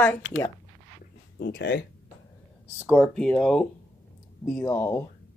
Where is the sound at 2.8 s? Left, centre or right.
Centre.